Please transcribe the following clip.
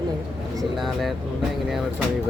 ലാലേട്ടന്റെ എങ്ങനെയാണ് ഒരു സമീപനം?